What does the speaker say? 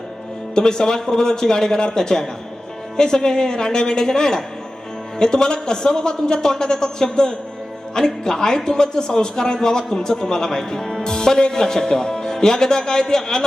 तुम्ही समाज प्रबोधनची गाणी गाणार त्याच्या येणार. हे सगळे हे रांड्या मेंढ्याचे नाही येणार. हे तुम्हाला कसं बाबा तुमच्या तोंडात येतात शब्द आणि काय तुमचे संस्कार आहेत बाबा, तुमचं तुम्हाला माहिती. पण एक लक्षात ठेवा, एकदा काय ते.